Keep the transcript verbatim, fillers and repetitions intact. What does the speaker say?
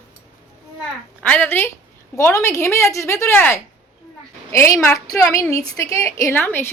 না। আয় তাড়াতাড়ি, গরমে ঘেমে যাচ্ছিস, ভেতরে আয়। এই মাত্র আমি নিচ থেকে এলাম, এসে।